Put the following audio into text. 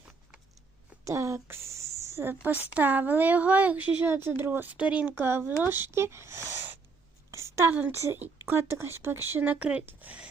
Так, поставили його, якщо що, це друга сторінка в зошиті. Ставимо цей котик ось поки що накрити.